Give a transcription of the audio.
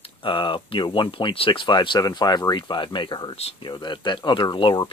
1.6575 or 85 megahertz. You know, that other lower